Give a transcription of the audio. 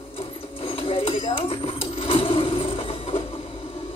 Ready to go?